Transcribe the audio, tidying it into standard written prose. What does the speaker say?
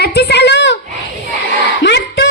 ರಚಿಸಲು ಮತ್ತು.